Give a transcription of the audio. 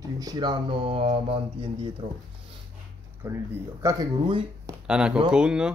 Usciranno avanti e indietro con il video. Kakegurui. Anako-kun.